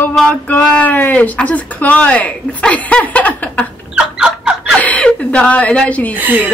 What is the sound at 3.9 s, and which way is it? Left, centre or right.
Fowl, centre.